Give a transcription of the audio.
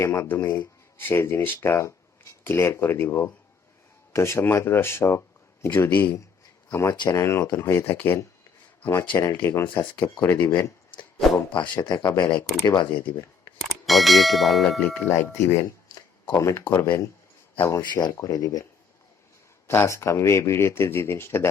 মাধ্যমে সেই জিনিসটা ক্লিয়ার করে দিব। তো সম্মানিত দর্শক, যদি আমার চ্যানেলে নতুন হয়ে থাকেন, আমার চ্যানেলটি এখন সাবস্ক্রাইব করে দিবেন এবং পাশে থাকা বেল আইকনটি বাজিয়ে দিবেন। আমার ভিডিওটি ভালো লাগলে একটি লাইক দিবেন, কমেন্ট করবেন এবং শেয়ার করে দিবেন। তা আজকে আমি এই ভিডিওতে যে জিনিসটা।